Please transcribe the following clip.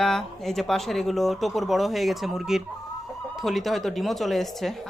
এই যে পাশের এগুলো টোপর বড় হয়ে গেছে, মুরগির থলিতে হয়তো ডিমও চলে এসছে।